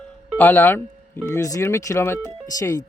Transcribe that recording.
Alarm 120 kilometre şey.